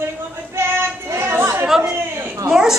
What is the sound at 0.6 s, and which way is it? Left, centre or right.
Child singing, right.